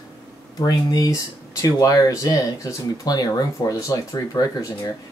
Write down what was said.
Bring these two wires in, because there's going to be plenty of room for it. There's like three breakers in here.